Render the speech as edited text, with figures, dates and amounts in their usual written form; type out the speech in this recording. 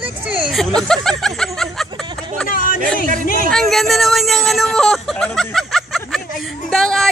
Ang ganda naman yung ano mo. Dang.